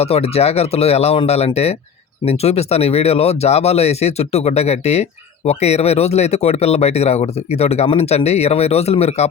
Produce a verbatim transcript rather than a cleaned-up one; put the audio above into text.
వాటి జాగ్రత్తలు ఎలా ఉండాలంటే నేను చూపిస్తాను ఈ వీడియోలో. జాబాలో వేసి చుట్టూ గుడ్డ కట్టి ఒక ఇరవై రోజులు అయితే కోడిపిల్లలు బయటికి రాకూడదు. ఇది ఒకటి గమనించండి. ఇరవై రోజులు మీరు.